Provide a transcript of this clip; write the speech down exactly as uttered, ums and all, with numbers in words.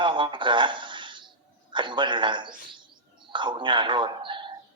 มันก็ คันเบิ้ลล่ะ เขายากโลด